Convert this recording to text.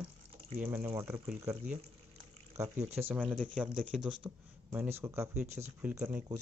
ये मैंने water fill कर दिया काफ़ी अच्छे से। मैंने देखिए, आप देखिए दोस्तों, मैंने इसको काफ़ी अच्छे से फिल करने की कोशिश।